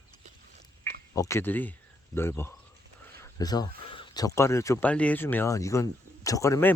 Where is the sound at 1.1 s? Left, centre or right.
Centre.